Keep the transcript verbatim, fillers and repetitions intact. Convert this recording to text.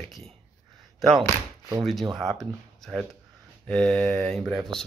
Aqui. Então, foi um vidinho rápido, certo? É, em breve vou subir.